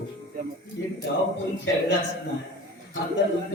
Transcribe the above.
एक डाव पण खेळलाच नाही. आता.